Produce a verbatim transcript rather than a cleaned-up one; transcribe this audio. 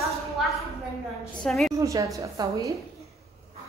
واحد منهم. سمير، شوفوا جاد الطويل.